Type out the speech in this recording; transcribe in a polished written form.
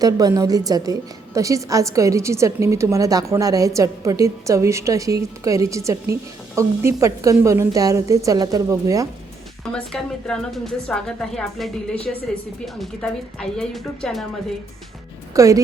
तर बनवलीच जाते. तशीच आज कैरीची चटणी मी तुम्हाला दाखवणार आहे. चटपटीत चविष्ट अशी कैरीची चटणी अगदी पटकन बनवून तयार होते. चला तर बघूया. नमस्कार मित्रांनो, तुमचे स्वागत आहे आपल्या delicious recipe Ankita with I या यूट्यूब चॅनलमध्ये. कैरी.